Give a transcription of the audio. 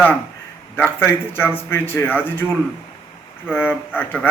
ডাক্তারিতে chance পেয়েছে, আজিজুল একটা।